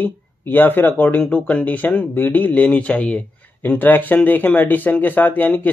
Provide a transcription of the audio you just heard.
या फिर according to condition BD लेनी चाहिए। इंटरेक्शन देखें मेडिसिन के साथ, यानी किस।